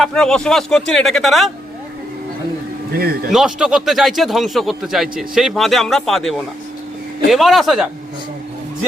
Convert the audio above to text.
আপনারা বসবাস করছেন, এটাকে তারা নষ্ট করতে চাইছে, ধ্বংস করতে চাইছে। সেই ফাঁদে আমরা পা দেব না। এবার আসা যাক।